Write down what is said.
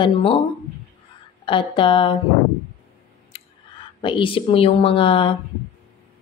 Mo at maisip mo yung mga